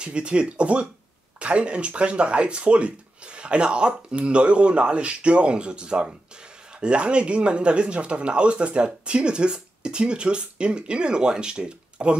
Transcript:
Aktivität, obwohl kein entsprechender Reiz vorliegt. Eine Art neuronale Störung sozusagen. Lange ging man in der Wissenschaft davon aus, dass der Tinnitus im Innenohr entsteht. Aber